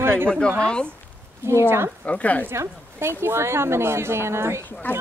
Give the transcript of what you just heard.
Okay, you want to go home? Can you jump? Okay. Can you jump? Thank you for coming, Aunt Jana.